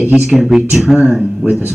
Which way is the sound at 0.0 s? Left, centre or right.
Centre.